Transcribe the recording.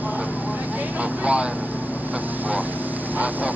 For flying the fifth floor.